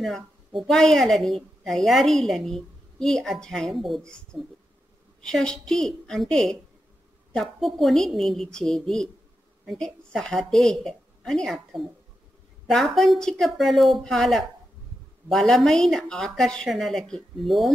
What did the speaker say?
ఉపాయాలని, తయారీలని ఈ అధ్యాయం బోధిస్తుంది. షష్ఠి అంటే తప్పుకొని నిలిచేది, అంటే సహతే అని అర్థము. ప్రాపంచిక ప్రలోభాల బలమైన ఆకర్షణలకి.